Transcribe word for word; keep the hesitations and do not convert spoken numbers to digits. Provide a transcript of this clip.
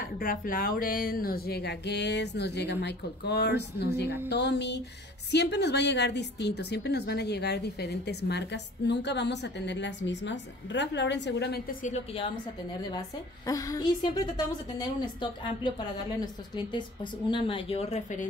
Ralph Lauren, nos llega Guess, nos llega Michael Kors, nos llega Tommy. Siempre nos va a llegar distinto, siempre nos van a llegar diferentes marcas, nunca vamos a tener las mismas. Ralph Lauren seguramente sí es lo que ya vamos a tener de base. Ajá. Y siempre tratamos de tener un stock amplio para darle a nuestros clientes pues una mayor referencia.